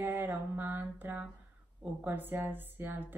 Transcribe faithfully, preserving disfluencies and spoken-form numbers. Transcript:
Un mantra o qualsiasi altra.